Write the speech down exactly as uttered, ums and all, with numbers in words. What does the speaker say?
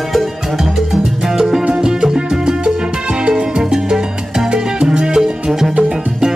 (no speech)